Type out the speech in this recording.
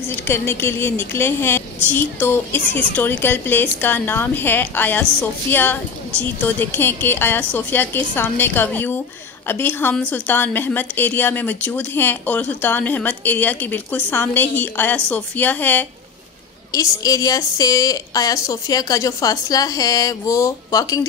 Visit करने के लिए निकले हैं जी। तो इस हिस्टोरिकल प्लेस का नाम है आया सोफिया जी। तो देखें कि आया सोफिया के सामने का व्यू। अभी हम सुल्तान मेहमद एरिया में मौजूद हैं और सुल्तान मेहमद एरिया के बिल्कुल सामने ही आया सोफिया है। इस एरिया से आया सोफिया का जो फासला है वो वॉकिंग।